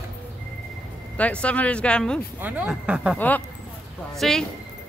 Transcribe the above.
That somebody's got to move. I know. Oh, see?